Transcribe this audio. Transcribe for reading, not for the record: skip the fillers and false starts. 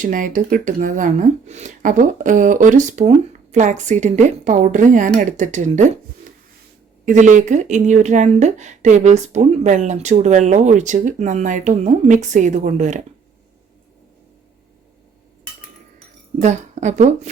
ആയിട്ട് കിട്ടുന്നതാണ്. അപ്പോൾ ഒരു സ്പൂൺ ഫ്ലാക്സ് സീഡിന്റെ പൗഡർ ഞാൻ എടുത്തിട്ടുണ്ട്. ഇതിലേക്ക് ഇനി ഒരു 2 ടേബിൾ സ്പൂൺ വെള്ളം, ചൂടുവെള്ളം ഒഴിച്ച് നന്നായിട്ടൊന്ന് മിക്സ് ചെയ്ത് കൊണ്ടുവരാം. ഇതാ അപ്പോൾ.